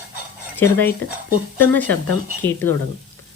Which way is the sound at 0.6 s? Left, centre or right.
Centre.